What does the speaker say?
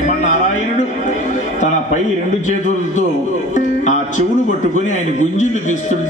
నారాయణుడు తన పై రెండు చేతులతో ఆ చెవులు పట్టుకుని ఆయన గుంజీలు తీస్తుంటే.